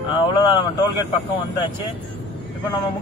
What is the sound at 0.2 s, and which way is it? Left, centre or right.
Speech, centre.